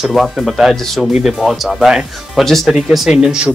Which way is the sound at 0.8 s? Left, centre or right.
Centre.